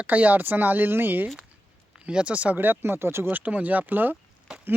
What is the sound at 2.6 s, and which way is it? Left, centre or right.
Speech, right.